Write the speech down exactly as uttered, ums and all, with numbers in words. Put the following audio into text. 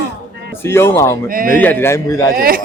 စီးရုံးမအောင်မေးရဒီတိုင်းမွေးသားချင်။